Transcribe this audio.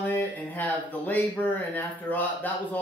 it and have the labor, and after all, that was all.